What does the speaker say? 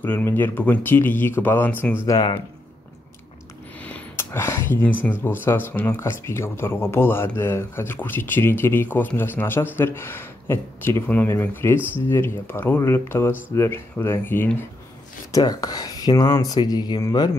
Көрермендер, бүгін Теле 2 балансыңызда единицаңыз болса, соны Каспийге аударуға болады. Қазір көрсетіп жіберейін. Теле 2 қосымшасын ашасыздар, телефон номермен кіресіздер, я пароль ойлап табасыздар. Одан кейін, так, финансы деген бар.